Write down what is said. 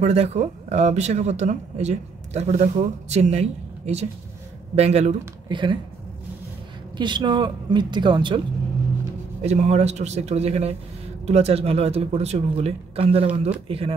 তারপরে দেখো বিশাখাপত্তনম, এই যে। তারপরে দেখো চেন্নাই, এই যে। বেঙ্গালুরু এখানে। কৃষ্ণ মৃত্তিকা অঞ্চল, এই যে মহারাষ্ট্র সেক্টরে যেখানে তুলা চাষ ভালো হয়, তুমি পড়েছো ভূগোলে। কান্দালা বন্দর এখানে।